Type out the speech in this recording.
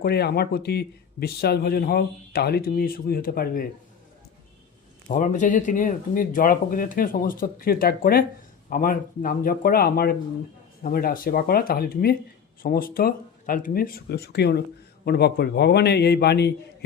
করে আমার প্রতি বিশ্বাস ভজন হও, তাহলেই তুমি সুখী হতে পারবে। ভগবান বলছে যে তুমি জড় প্রকৃতি থেকে সমস্ত কিছু ত্যাগ করে আমার নাম জপ করা, আমার সেবা করা, তাহলে তুমি সুখী অনুভব করবে। ভগবানের এই বাণী।